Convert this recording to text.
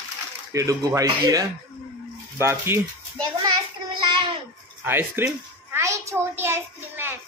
ये डुग्गू भाई की है। बाकी देखो मैं आइसक्रीम लाया हूँ। आइसक्रीम? हाँ, ये छोटी आइसक्रीम है।